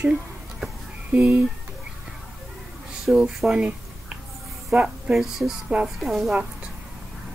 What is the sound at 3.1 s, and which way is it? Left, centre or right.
Speech, centre.